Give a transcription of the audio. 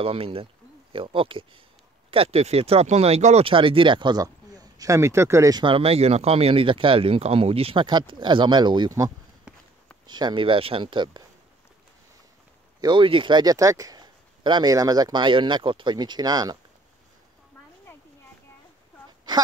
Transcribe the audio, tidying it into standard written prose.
Van minden. Jó, oké. Kettőfél trap, mondani, hogy Galocsári direkt haza. Semmi tökölés, már megjön a kamion, ide kellünk amúgy is, meg hát ez a melójuk ma. Semmivel sem több. Jó ügyik legyetek. Remélem, ezek már jönnek ott, hogy mit csinálnak. Már mindenki nyergel.